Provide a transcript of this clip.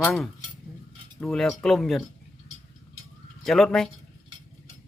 มั้ง ดูแล้วกลมหยด จะลดไหม?